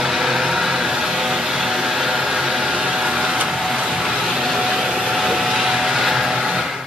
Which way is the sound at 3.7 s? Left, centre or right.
Centre.